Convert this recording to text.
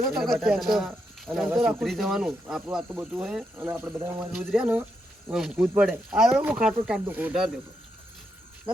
એટલે બટા તને અને હવે સુધરી જવાનું. આપણું આટલું બધું હોય અને આપણે બધા રોજ રહ્યા ને, હવે મૂકવું જ પડે. આ હું ખાટો ટાઢ દઉં. ઉધાર દે.